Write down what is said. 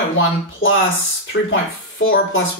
1 plus, 3.4 plus